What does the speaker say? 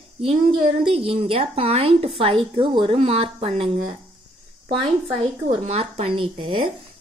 இங்கேருந்து இங்கே 0.5க்கு ஒரு மார்க் பண்ணுங்க. 0.5க்கு ஒரு மார்க் பண்ணிட்டு.